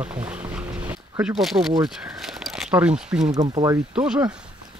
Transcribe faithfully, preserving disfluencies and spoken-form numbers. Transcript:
Хочу попробовать вторым спиннингом половить тоже.